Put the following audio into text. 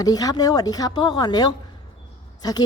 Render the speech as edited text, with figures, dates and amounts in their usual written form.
สดีครับเร็วสวัสดีครับพ่อก่อนเร็ว ซากิ